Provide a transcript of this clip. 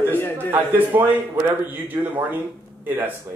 At this point, whatever you do in the morning, it escalates.